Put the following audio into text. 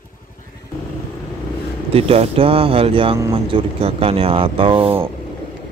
Tidak ada hal yang mencurigakan ya atau.